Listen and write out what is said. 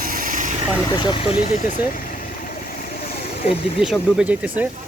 পানিতে সব তলিয়ে যাইতেছে, এর দিক দিয়ে সব ডুবে যাইতেছে।